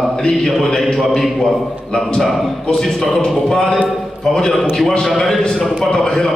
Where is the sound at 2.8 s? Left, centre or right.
Centre.